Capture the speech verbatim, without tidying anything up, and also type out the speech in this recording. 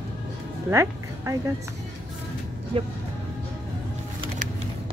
Black, I guess. Yep.